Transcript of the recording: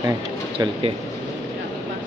हैं चल के।